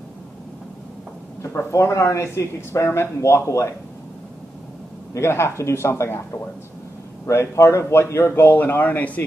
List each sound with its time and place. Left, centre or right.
1.4 s speech: left
5.1 s speech: left